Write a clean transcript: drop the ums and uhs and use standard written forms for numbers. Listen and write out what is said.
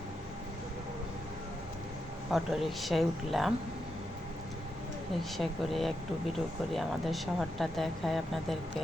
Auto রিক্সায় উঠলাম, রিক্সায় করে একটু ভিডিও করি, আমাদের শহরটা দেখায় আপনাদেরকে।